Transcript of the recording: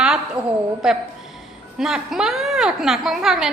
โอ้โหแบบ หนักมากหนักมากๆเลย